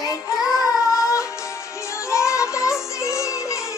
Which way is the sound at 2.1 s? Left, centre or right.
Left.